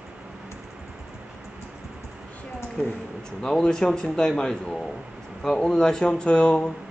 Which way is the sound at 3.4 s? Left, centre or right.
Centre.